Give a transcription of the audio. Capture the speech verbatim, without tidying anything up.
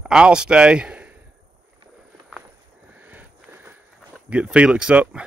I'll stay. Get Felix up.